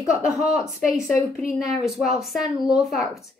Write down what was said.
You've got the heart space opening there as well. Send love out.